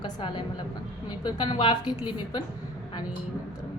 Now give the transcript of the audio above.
कसा आलाय मला पण. मी पण कारण वाफ घेतली मी पण आणि नंतर.